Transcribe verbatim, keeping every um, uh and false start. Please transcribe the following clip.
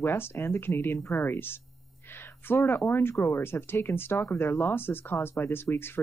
West and the Canadian prairies. Florida orange growers have taken stock of their losses caused by this week's